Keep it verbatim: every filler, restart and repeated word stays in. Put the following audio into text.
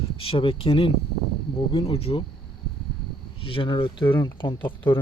Şebekenin bobin ucu jeneratörün kontaktörün.